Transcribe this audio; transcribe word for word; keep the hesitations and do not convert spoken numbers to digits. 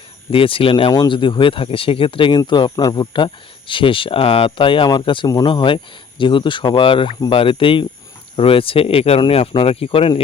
দিয়েছিলেন, এমন যদি হয়ে থাকে সেক্ষেত্রে কিন্তু আপনার ভুট্টা শেষ। তাই আমার কাছে মনে হয় যেহেতু সবার বাড়িতেই রয়েছে, এ কারণে আপনারা কি করেন।